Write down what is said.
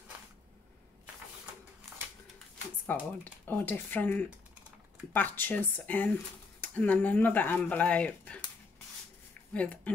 It's got all different batches in, and then another envelope with